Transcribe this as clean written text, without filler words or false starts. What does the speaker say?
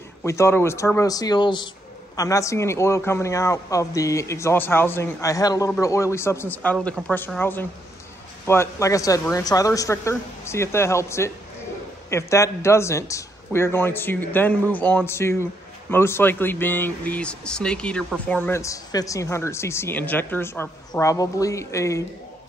We thought it was turbo seals. I'm not seeing any oil coming out of the exhaust housing. I had a little bit of oily substance out of the compressor housing. But like I said, we're gonna try the restrictor, see if that helps it. If that doesn't, we are going to then move on to most likely being these Snake Eater Performance 1500cc injectors are probably a